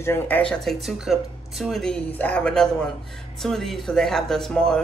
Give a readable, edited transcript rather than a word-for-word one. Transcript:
Drink. Actually, I take 2 cups, 2 of these. I have another one. 2 of these because they have the small.